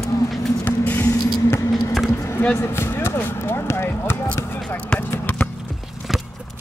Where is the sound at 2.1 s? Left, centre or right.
Left.